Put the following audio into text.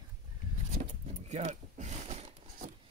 There we go.